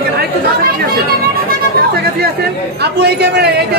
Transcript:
আরেকটু কাছাকাছি আসেন, কাছাকাছি আসেন আপু, এই ক্যামেরা, এই।